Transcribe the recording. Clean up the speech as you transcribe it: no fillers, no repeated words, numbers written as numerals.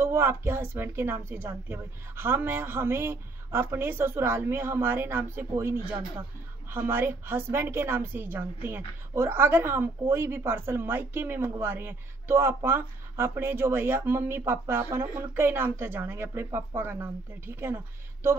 तो वो आपके हस्बैंड के नाम से जानती है भाई। हमें अपने ससुराल में हमारे नाम से कोई नहीं जानता, हमारे हस्बैंड के नाम से ही जानते हैं। और अगर हम कोई भी पार्सल मायके में मंगवा रहे हैं तो आप अपने जो भैया मम्मी पापा अपन उनके नाम से जानेंगे, अपने पापा का नाम से, ठीक है ना। तो।